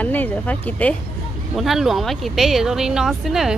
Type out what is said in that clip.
Này giờ phát kỳ tế muốn hát luồng phát kỳ tế rồi đi nó xin nữa.